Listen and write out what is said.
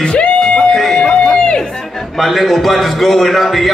Hey, my little brother's growing up the.